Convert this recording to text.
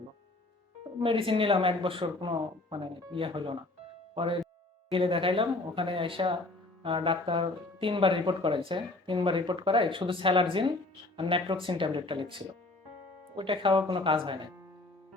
Medicine নিলাম 1 বছর, কোনো মানে ইয়ে হলো না। পরে গেলে দেখাইলাম, ওখানে আইসা ডাক্তার 3বার রিপোর্ট করাইছে। 3বার রিপোর্ট করাই শুধু স্যালারজিন আর ন্যাপ্রোক্সিন ট্যাবলেটটা লিখছিল, ওইটা খাওয়ার কোনো কাজ হয় না।